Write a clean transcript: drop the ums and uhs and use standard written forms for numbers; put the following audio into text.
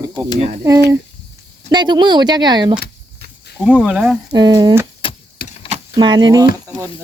กบเนี่ย เออ ได้ทุกมื้อบ่จักอย่างบ่ กูมือแล้ว เออ มาในนี้